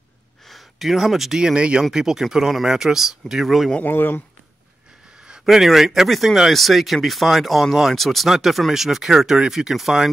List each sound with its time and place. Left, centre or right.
0.5 s speech: centre
3.8 s speech: left
5.4 s speech: centre